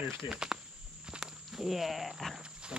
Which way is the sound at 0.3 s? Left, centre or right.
Right.